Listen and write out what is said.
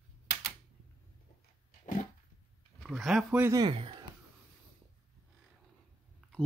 We're halfway there.